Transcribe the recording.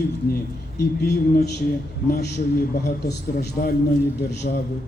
Півдні і півночі нашої багатостраждальної держави.